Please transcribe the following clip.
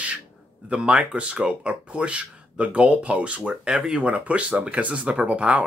The microscope or push the goalposts wherever you want to push them, because this is the purple power.